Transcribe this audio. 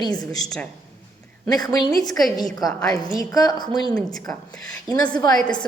Прізвище. Не Хмельницька Віка, а Віка Хмельницька. І називаєте себе.